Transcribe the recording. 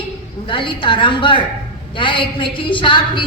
उडाली तारांबळ. त्या एकमेकींच्या.